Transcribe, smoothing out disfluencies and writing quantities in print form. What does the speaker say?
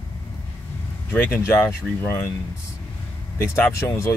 Drake and Josh reruns. They stopped showing Zoey.